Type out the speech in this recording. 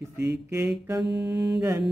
किसी के कंगन।